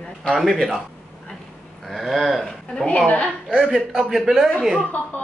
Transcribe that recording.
อ๋อมันไม่เผ็ดเหรอ ผมเอาเอ้ยเผ็ดเอาเผ็ดไปเลยนี่